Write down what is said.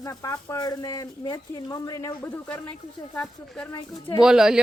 પાપડ ને મેથી ને મમરી ને એવું બધું કરી નાખ્યું છે, સાફ સુફ કરી નાખ્યું છે. બોલો.